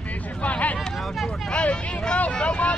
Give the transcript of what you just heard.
Hey,